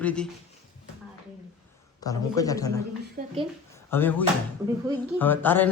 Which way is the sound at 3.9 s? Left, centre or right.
Centre.